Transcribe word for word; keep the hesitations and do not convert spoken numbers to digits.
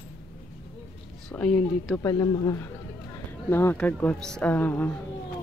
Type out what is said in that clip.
So, ayun dito pala mga mga kagwaps. Ah... Uh,